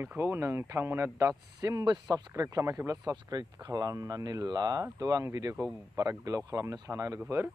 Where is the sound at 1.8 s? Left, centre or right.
Right.